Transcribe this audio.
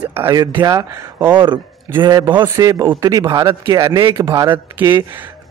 अयोध्या और जो है बहुत से उत्तरी भारत के अनेक भारत के।